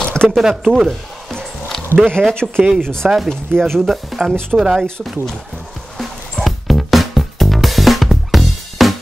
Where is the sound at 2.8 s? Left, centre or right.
Centre.